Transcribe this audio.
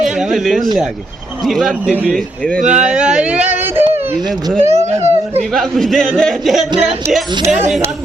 কোন লাগে? রিভাইভ দিবি। এবার রিভাইভ ঘর, রিভাইভ ঘর। রিভাইভ দে দে দে দে দে দে।